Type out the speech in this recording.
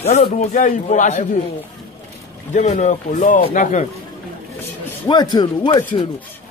Yɛ nɔ dumɔ kɛ yi po baashi je. Jɛmɛ nɔ ko lɔ. Nakai. Wait no, wait no.